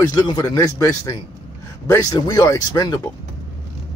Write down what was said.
Looking for the next best thing. Basically, we are expendable.